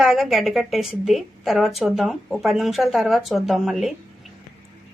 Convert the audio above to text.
బాగా గడ్డ కట్టేసిద్ది. తర్వాత చూద్దాం, ఒక 10 నిమిషాల తర్వాత చూద్దాం మళ్ళీ.